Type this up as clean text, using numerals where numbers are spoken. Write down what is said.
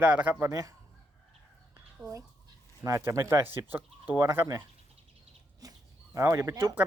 ได้นะครับวันนี้ โอ้ย น่าจะไม่ได้10สักตัวนะครับเนี่ย เอาอย่าไปจุ๊บกัน